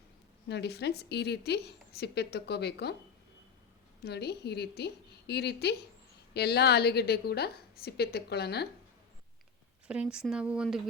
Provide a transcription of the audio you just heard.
ನೋಡಿ ಫ್ರೆಂಡ್ಸ್, ಈ ರೀತಿ ಸಿಪ್ಪೆ ತಕ್ಕೋಬೇಕು. ನೋಡಿ, ಈ ರೀತಿ ಎಲ್ಲ ಆಲೂಗೆಡ್ಡೆ ಕೂಡ ಸಿಪ್ಪೆ ತೆಕ್ಕೊಳ್ಳೋಣ. ಫ್ರೆಂಡ್ಸ್, ನಾವು ಒಂದು.